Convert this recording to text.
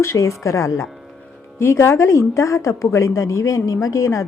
ಶ್ರೇಯಸ್ಕರ ಅಲ್ಲ. ಈಗಾಗಲೇ ಇಂತಹ ತಪ್ಪುಗಳಿಂದ ನಿಮಗೇನಾದರೂ.